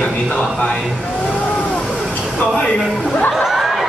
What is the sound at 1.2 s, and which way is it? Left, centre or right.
Vehicle, left.